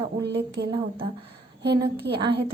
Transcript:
उल्लेख केला होता. हे नक्की आहे.